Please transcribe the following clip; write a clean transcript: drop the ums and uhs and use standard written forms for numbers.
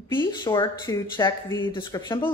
Be sure to check the description below.